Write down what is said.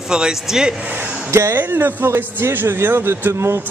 Forestier. Gaël Le Forestier, je viens de te montrer.